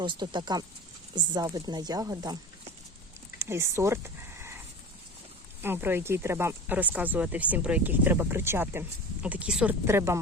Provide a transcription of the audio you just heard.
Просто така завидна ягода і сорт, про який треба розказувати всім, про який треба кричати. Такий сорт треба.